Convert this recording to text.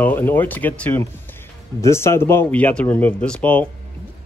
So in order to get to this side of the bolt, we have to remove this bolt.